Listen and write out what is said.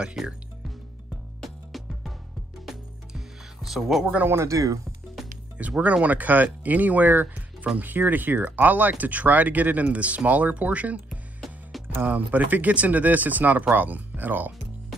Here. So what we're gonna wanna do is we're gonna wanna cut anywhere from here to here. I like to try to get it in the smaller portion, but if it gets into this, it's not a problem at all.